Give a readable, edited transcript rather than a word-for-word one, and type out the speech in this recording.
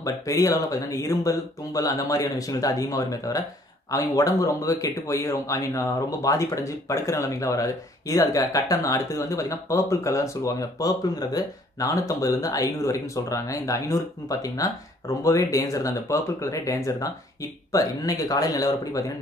But பெரிய அளவில் பார்த்தீங்கன்னா இரும்பல் தும்பல் அந்த மாதிரியான விஷயங்கள் தான் அதிகமாக வருமே தவிர அவங்க உடம்பு ரொம்பவே கெட்டு போய் ரொம்ப பாதிப்படைஞ்சு படுக்கிற நிலைமைக்குலாம் வராது. இது அதுக்கு கட்டம் தான். அடுத்தது வந்து பார்த்தீங்கன்னா பர்பிள் கலர்னு சொல்லுவாங்க. பர்பிள்ங்கிறது 450லேருந்து 500 வரைக்கும் சொல்கிறாங்க. இந்த 500க்குன்னு பார்த்தீங்கன்னா ரொம்பவே டேஞ்சர் தான். அந்த பர்பிள் கலரே டேஞ்சர் தான். இப்போ இன்னைக்கு காலையில் நிலவரப்படி பார்த்தீங்கன்னா